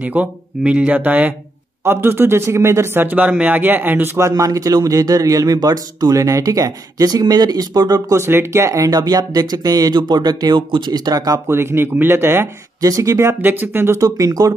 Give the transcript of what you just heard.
को मिल जाता है। अब दोस्तों जैसे कि मैं इधर सर्च बार में आ गया एंड उसके बाद मान के चलो मुझे इधर Realme Buds 2 लेना है, ठीक है। जैसे कि मैं इधर इस प्रोडक्ट को सिलेक्ट किया एंड अभी आप देख सकते हैं ये जो प्रोडक्ट है वो कुछ इस तरह का आपको देखने को मिल जाता है। जैसे कि भी आप देख सकते हैं दोस्तों पिन कोड।